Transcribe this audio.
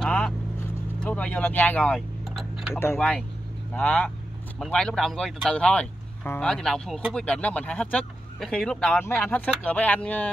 Đó, lúc đó vô lên ga rồi. Mình quay. Đó, mình quay lúc đầu mình quay từ từ thôi. Đó, chừng nào khúc quyết định đó mình hãy hết sức. Cái khi lúc đầu mấy anh hết sức rồi mấy anh.